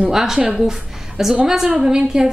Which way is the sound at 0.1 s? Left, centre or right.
Centre.